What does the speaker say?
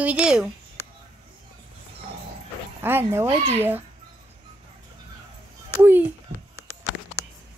We do? I have no idea. Wee.